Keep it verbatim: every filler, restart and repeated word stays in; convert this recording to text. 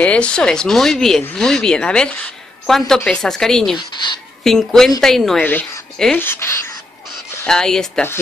Eso es, muy bien, muy bien. A ver, ¿cuánto pesas, cariño? cincuenta y nueve, ¿eh? Ahí está.